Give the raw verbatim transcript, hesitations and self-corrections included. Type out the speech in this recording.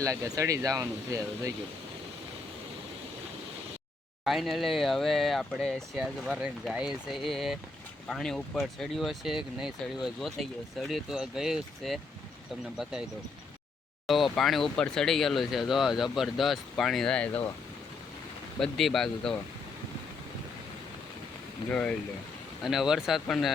લાગે સડી જવાનું છે હવે, જોઈ ગયો. ફાઇનલી હવે આપણે સેજ ભરીને જઈએ છીએ. પાણી ઉપર ચડ્યું હશે કે નહીં ચડ્યું હોય જોતા ગયો. ચડ્યું તો ગયું જ છે, તમને બતાવી દઉં. તો પાણી ઉપર ચડી ગયેલું છે, જો જબરદસ્ત પાણી જાય, જો બધી બાજુ, જો જોઈ લો. અને વરસાદ પણ.